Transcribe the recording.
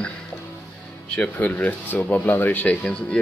Kör pulvret och bara blandar i shaken.